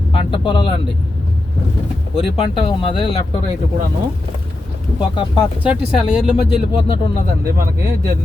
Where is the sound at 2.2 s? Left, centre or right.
Left.